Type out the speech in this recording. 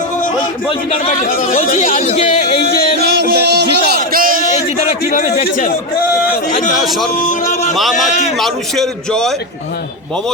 বলছি দাঁড়ান, বলছি আজকে এই যে জিতা, এই জিতাটা কিভাবে দেখছেন? এটা মা মাটি মানুষের জয়। মমতা।